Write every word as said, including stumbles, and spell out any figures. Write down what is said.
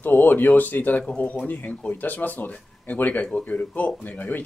等を利用していただく方法に変更いたしますので、ご理解ご協力をお願いをいたします。